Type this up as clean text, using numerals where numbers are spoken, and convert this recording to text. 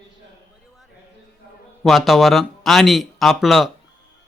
वातावरण आणि आपलं.